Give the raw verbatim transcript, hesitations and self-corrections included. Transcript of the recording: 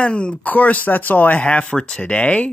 And of course, that's all I have for today.